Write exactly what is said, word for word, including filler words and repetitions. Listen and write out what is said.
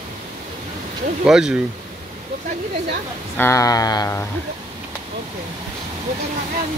Bonjour. Bokangi déjà? Ah. Ok.